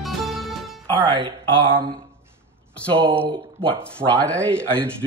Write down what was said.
All right. So what, Friday, I introduced